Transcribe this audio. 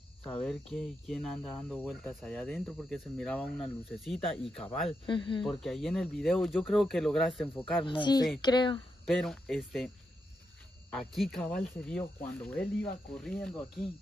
Saber quién anda dando vueltas allá adentro, porque se miraba una lucecita y cabal. Porque ahí en el video yo creo que lograste enfocar, no sé. Creo. Pero aquí cabal se vio cuando él iba corriendo aquí.